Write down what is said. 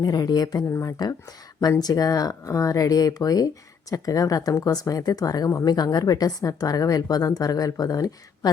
Ready అయిపోయాను అనమాట. మంచిగా రెడీ అయిపోయి చక్కగా వ్రతం కోసం అయితే త్వరగా మమ్మీ కంగారు పెట్టేస్తున్నారు, త్వరగా వెళ్ళిపోదాం త్వరగా వెళ్ళిపోదాం అని.